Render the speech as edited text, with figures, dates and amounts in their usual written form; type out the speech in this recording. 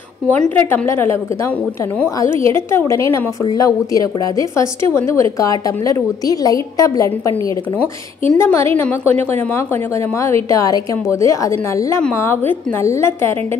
1.5 tumbler அளவுக்கு தான் ஊற்றணும். அதுவும் எடுத்த உடனே நம்ம ஃபுல்லாக ஊற்றிடக்கூடாது. ஃபஸ்ட்டு வந்து ஒரு 1/4 டம்ளர் ஊற்றி லைட்டாக பிளெண்ட் பண்ணி எடுக்கணும். இந்த மாதிரி நம்ம கொஞ்சம் கொஞ்சமாக கொஞ்சம் கொஞ்சமாக விட்டு அரைக்கும் போது அது நல்லா மாவு நல்லா திரண்டு.